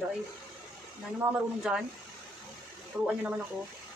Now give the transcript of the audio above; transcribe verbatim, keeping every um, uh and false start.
Yan, yung mga marunong dyan. Turuan nyo naman ako.